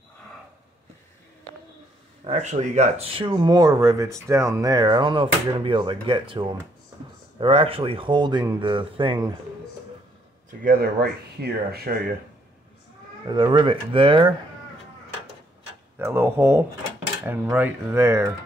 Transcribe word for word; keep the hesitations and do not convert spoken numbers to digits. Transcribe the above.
Actually, you got two more rivets down there. I don't know if you're gonna be able to get to them. They're actually holding the thing together right here. I'll show you. There's a rivet there, that little hole, and right there.